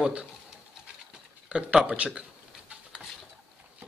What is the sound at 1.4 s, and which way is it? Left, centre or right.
Speech, right.